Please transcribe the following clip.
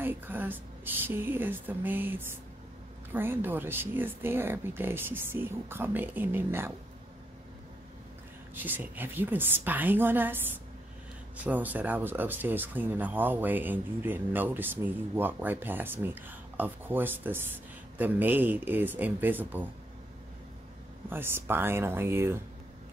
Because she is the maid's granddaughter. She is there every day. She see who coming in and out. She said, have you been spying on us? Sloan said, I was upstairs cleaning the hallway and you didn't notice me. You walked right past me. Of course, the maid is invisible. I'm spying on you.